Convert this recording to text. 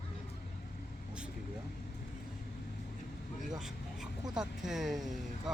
모습이고요. 여기가 하코다테가.